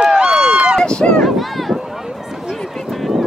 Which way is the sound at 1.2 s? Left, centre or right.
Centre.